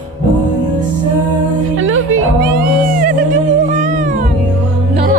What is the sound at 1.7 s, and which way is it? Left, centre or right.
Music, right.